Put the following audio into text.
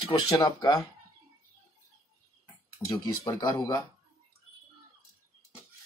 Question आपका जो कि इस प्रकार होगा।